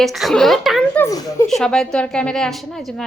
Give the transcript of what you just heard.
ছিল, সবাই তো আর ক্যামেরায় আসে না, এই জন্য।